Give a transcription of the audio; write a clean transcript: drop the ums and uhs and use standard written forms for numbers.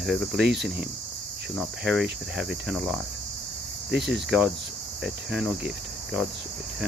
Whoever believes in him shall not perish but have eternal life. This is God's eternal gift, God's eternal.